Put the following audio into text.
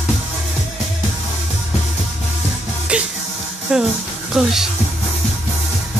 Oh, gosh.